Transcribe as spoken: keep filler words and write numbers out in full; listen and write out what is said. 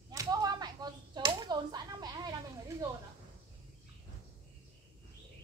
Nhà cô Hoa Mạnh có trấu dồn sẵn không mẹ hay là mình phải đi dồn ạ?